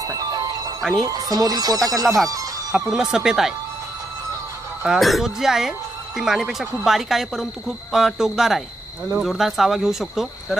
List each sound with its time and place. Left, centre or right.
0.0 s music: right
1.0 s speech: right
2.7 s speech: centre
4.8 s speech: centre